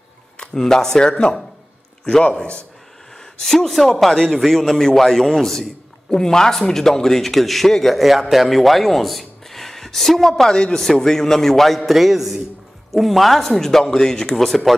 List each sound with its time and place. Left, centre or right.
0.4 s a man's voice: centre
8.0 s speech: centre
10.5 s a man's voice: centre
14.3 s speech: centre